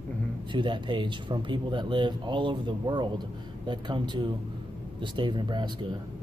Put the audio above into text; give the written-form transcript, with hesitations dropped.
to that page from people that live all over the world that come to the state of Nebraska.